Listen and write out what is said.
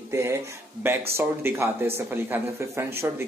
हैं, back shot दिखाते हैं सैफ अली खान का, फिर फ्रंट शॉट।